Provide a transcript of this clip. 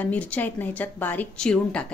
मिरच्या आहेत ना ह्याच्यात बारीक चिरून टाकायच्या.